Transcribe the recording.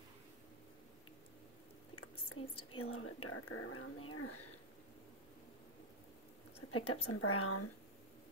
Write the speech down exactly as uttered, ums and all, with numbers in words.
I think this needs to be a little bit darker around there. So I picked up some brown.